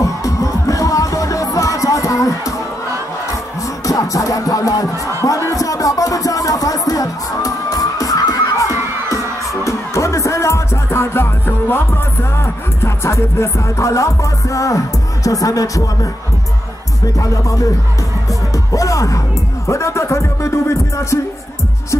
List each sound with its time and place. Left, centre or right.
0.0 s music: left
3.8 s music: left
5.2 s speech: left
6.9 s music: left
17.2 s music: left
18.5 s speech: left